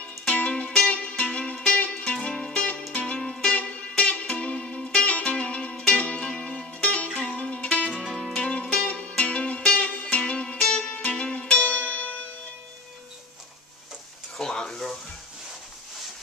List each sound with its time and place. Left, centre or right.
0.2 s music: left
8.1 s music: centre
8.4 s music: left
14.3 s a sound: centre